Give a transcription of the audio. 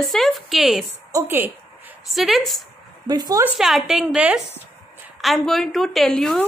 Possessive case. Okay, students, before starting this, I'm going to tell you.